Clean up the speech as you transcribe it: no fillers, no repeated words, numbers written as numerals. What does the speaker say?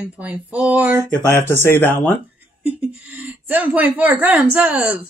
7.4. If I have to say that one. 7.4 grams of.